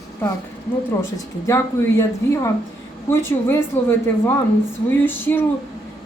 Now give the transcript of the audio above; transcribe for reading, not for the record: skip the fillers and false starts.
Так, ну трошечки. Дякую, Ядвіга. Хочу висловити вам свою щиру.